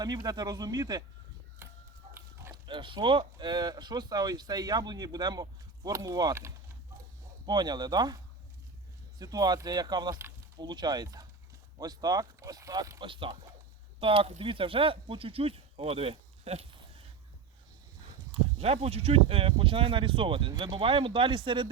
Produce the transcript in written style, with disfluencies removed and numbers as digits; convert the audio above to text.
Самі будете розуміти, що з цієї яблуні будемо формувати. Поняли, так? Да? Ситуація, яка в нас виходить. Ось так, ось так, ось так. Так, дивіться, вже по чуть-чуть. О, диви. Вже по чуть-чуть починає нарисовувати. Вибиваємо далі середину.